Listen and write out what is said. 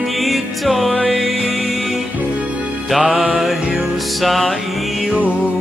Ito'y dahil sa iyo.